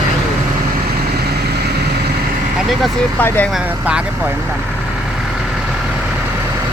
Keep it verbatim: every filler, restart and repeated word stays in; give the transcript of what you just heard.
อยู่ อันนี้ก็ซื้อป้ายแดงมาป๋าแกปล่อยเหมือนกัน